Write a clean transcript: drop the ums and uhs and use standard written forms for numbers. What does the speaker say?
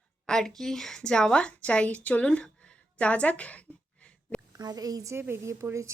আর কি যাওয়া। চাই চলুন যাওয়া যাক। আর এই যে বেরিয়ে পড়েছি।